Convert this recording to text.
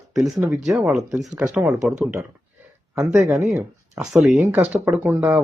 తెలిసిన విద్య, వాళ్ళకి తెలిసిన కష్టం వాళ్ళు పడుతుంటారు. అంతేగాని అస్సలు ఏం కష్టపడకుండా.